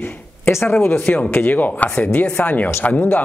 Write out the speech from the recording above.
Esa revolución que llegó hace 10 años al mundo